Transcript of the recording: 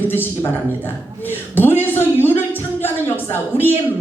믿으시기 바랍니다. 무에서 유를 창조하는 역사, 우리의.